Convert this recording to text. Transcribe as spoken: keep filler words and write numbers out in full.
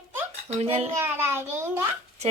ഊഞ്ഞാൽ. ഊഞ്ഞാലാടിന്റെ.